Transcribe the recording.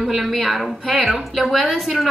Me la enviaron, pero les voy a decir una